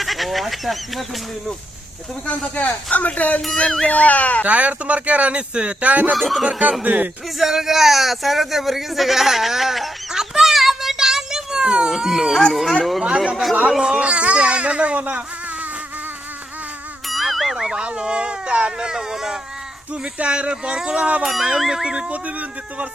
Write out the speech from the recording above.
ও আচ্ছা, কিনা তুমি নু। তুমি কান্দো কে? আমার টায়ার মিশাল গা। টায়ার তোমার কেরা নিচ্ছে? টায়ার না দিয়ে তোমার কান্দে। মিশাল গা, সারাতে পড়ে গেছে গা। আব্বা, আমি টায়ার নেবো। No, no, no, no. ভালো, টায়ার নেবো না। আব্বাটা ভালো, টায়ার নেবো না। তুমি টায়ারের বরকলা হবা না, এমনি তুমি প্রতিবন্ধী তোমার।